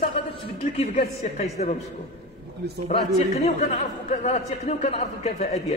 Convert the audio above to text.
غادا تبدل كيف قال السي قيس دابا مشكور. راه تقني وكنعرف الكفاءة ديالو.